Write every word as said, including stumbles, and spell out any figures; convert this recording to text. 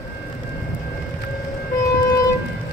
(no speech)